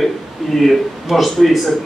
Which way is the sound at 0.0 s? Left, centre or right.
Centre.